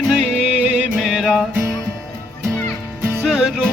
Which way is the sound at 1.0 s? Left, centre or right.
Centre.